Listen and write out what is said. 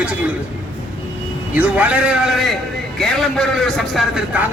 വെച്ചിട്ടുള്ളത്. ഇത് വളരെ വളരെ കേരളം പോലുള്ള ഒരു സംസ്ഥാനത്തിന് താങ്ങാൻ.